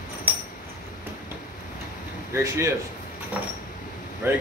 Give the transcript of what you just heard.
Here she is. Ready.